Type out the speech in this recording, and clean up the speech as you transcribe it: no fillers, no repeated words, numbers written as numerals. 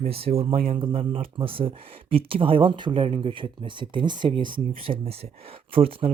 Orman yangınlarının artması, bitki ve hayvan türlerinin göç etmesi, deniz seviyesinin yükselmesi, fırtına.